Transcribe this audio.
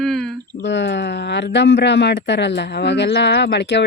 ಅರ್ಧಂಬ್ರ ಮಾಡ್ತಾರಲ್ಲ, ಅವಾಗೆಲ್ಲ ಮೊಳಕೆ.